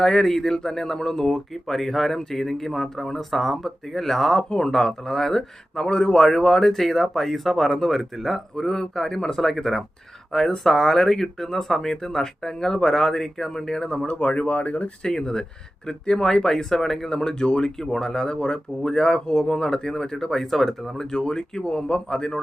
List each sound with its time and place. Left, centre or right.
0.0 s speech: centre
4.4 s speech: centre
8.5 s speech: centre
14.1 s speech: left
15.0 s speech: centre
17.2 s speech: centre
18.8 s speech: centre
21.1 s speech: centre